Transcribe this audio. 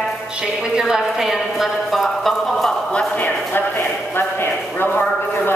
Shake with your left hand, left, bump, bump, bump, bump, left hand, left hand, left hand. Real hard with your left.